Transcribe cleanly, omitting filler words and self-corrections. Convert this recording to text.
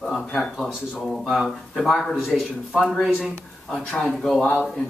PACPlus is all about. Democratization of fundraising, trying to go out and